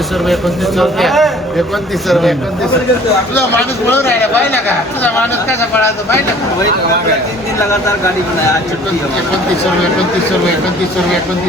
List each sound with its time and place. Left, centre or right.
0.8 s a man's voice: centre
3.8 s speech: centre